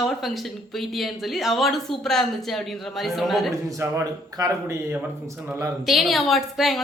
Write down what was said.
Award ஃபங்க்ஷனுக்கு போயிட்டியேன்னு சொல்லி award சூப்பராக இருந்துச்சு அப்படின்ற மாதிரி சொன்னாரு. பிடிச்சிருந்துச்சு award. Karaikudi award function நல்லா இருந்துச்சு. தேனி அவார்ட்ஸ்க்கு தான்.